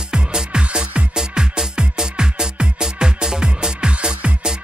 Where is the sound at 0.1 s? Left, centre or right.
Right.